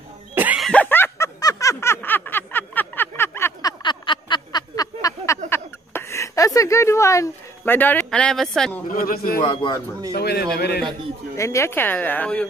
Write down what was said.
That's a good one. My daughter and I have a son. You know everything what go on, man. So where they? In there, Canada.